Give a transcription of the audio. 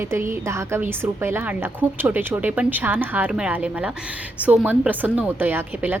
तरी 10 का 20 रुपयाला आणला. खूप छोटे छोटे पण छान हार मिळाले मला. सो मन प्रसन्न होतं या खेपेला.